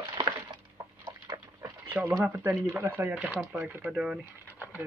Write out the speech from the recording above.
InsyaAllah lah petang ni jugalah saya akan sampai kepada ni.